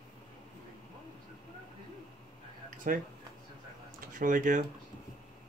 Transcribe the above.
See? It's really good.